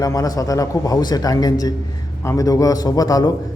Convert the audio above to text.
मला स्वतःला खूप हौस आहे टांग्यांची. आम्ही दोघं सोबत आलो.